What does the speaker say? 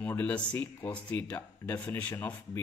Modulus C cos theta, definition of.